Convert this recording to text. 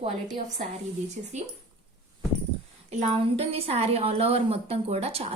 Quality of sari ఇది వచ్చేసి ఇలా ఉంటుంది. శారీ ఆల్ ఓవర్ మొత్తం కూడా చాలా.